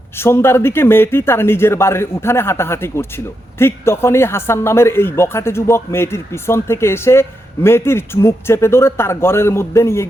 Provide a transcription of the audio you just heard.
সন্ধ্যার দিকে মেয়েটি তার নিজের বাড়ির উঠানে হাঁটাহাঁটি করছিল। ঠিক তখনই হাসান নামের এই বখাটে যুবক মেয়েটির পিছন থেকে এসে মেয়েটির মুখ চেপে ধরে তার ঘরের মধ্যে নিয়ে।